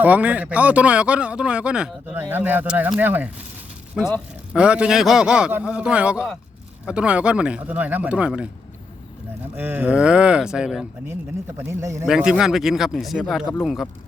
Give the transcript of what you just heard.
ของนี่เอาตัวหน่อยเอาก่อนเอาตัวหน่อยเอาก่อนน่ะ เอาตัวหน่อยน้ำแนวตัวหน่อยน้ำแนวไป มันเออตัวใหญ่พ่อเอาตัวหน่อยออกเอาตัวหน่อยออกก่อนมาเนี่ย เอาตัวหน่อยน้ำ เอาตัวหน่อยมาเนี่ย ตัวหน่อยน้ำเอ เออใส่แบ่ง ปลานิ้นปลานิ้นแต่ปลานิ้นเลยอยู่ใน แบ่งทีมงานไปกินครับนี่เสียบอาร์ตกับลุงครับ